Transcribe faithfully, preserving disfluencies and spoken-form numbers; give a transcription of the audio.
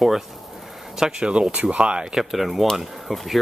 Fourth. It's actually a little too high. I kept it in one over here.